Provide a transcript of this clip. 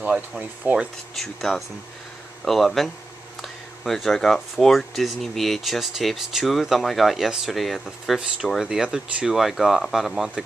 July 24th, 2011, which I got 4 Disney VHS tapes. 2 of them I got yesterday at the thrift store. The other 2 I got about a month ago.